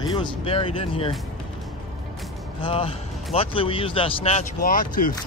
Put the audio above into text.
He was buried in here. Luckily we used that snatch block to